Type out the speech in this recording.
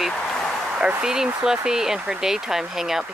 We are feeding Fluffy in her daytime hangout.